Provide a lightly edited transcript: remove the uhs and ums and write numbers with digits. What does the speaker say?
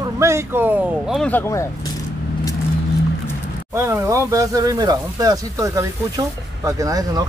México. Vamos a comer. Bueno, amigos, vamos a empezar a servir, mira, un pedacito de cabicucho para que nadie se enoje.